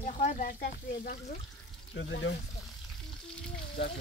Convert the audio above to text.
یه خواهی برتر.